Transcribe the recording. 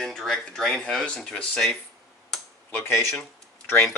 Then direct the drain hose into a safe location. Drain.